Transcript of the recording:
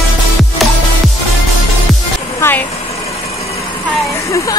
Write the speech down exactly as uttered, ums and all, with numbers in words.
Hi. Hi.